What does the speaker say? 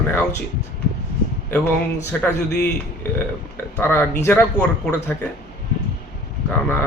নেওয়া উচিত এবং সেটা যদি তারা নিজেরা করে থাকে, কেননা।